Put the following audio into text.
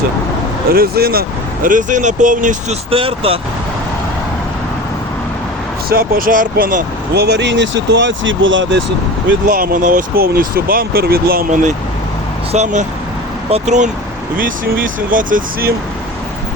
Резина повністю стерта. Вся пожарпана. В аварійній ситуації була, десь відламана, ось повністю бампер відламаний. Саме патруль 8827.